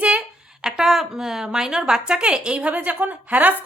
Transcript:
যে একটা মাইনর বাচ্চাকে এইভাবে যখন হ্যারাস।